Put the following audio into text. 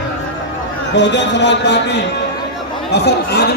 Bahujan Samaj party Asad.